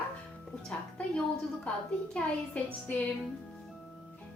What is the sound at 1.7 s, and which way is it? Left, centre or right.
A woman's voice, left.